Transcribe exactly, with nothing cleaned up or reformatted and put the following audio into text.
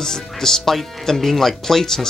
despite them being like plates and